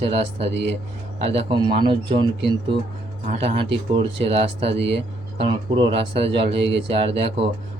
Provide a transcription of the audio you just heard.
রাস্তা দিয়ে। আর দেখো মানুষজন কিন্তু হাঁটাহাঁটি করছে রাস্তা দিয়ে, কারণ পুরো রাস্তায় জল হয়ে গেছে। আর দেখো।